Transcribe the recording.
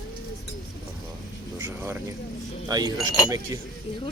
Ага, дуже гарні. А іграшки м'які?